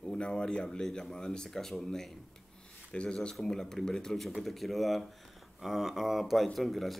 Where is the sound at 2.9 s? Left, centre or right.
Centre.